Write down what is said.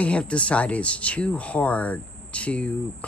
I have decided it's too hard to